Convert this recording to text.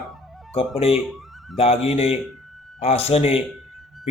कपडे, दागिने, आसने.